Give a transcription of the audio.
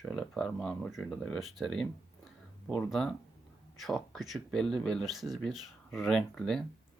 Şöyle parmağın ucuyla da göstereyim. Burada çok küçük belli belirsiz bir renkli.